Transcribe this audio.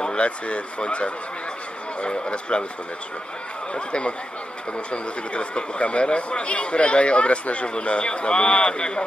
Anulację słońca oraz plamy słoneczne. Ja tutaj mam podłączoną do tego teleskopu kamerę, która daje obraz na żywo na monitor.